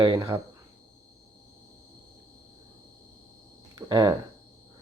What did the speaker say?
เลยนะครับ